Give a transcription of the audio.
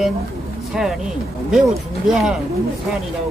사안이 매우 중대한 사안이라고.